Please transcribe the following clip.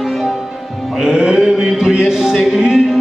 Pământul este.